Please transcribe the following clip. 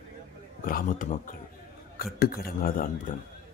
கிராமத்து மக்கள் கட்டுக்கடங்காத அன்புடன்.